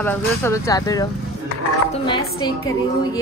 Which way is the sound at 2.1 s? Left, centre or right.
Centre.